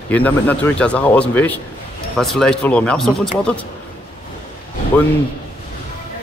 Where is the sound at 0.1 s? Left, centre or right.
Centre.